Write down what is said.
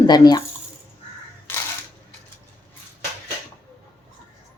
தனியா.